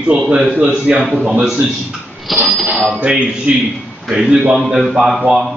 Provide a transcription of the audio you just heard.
做各式各样不同的事情，啊，可以去给日光灯发光。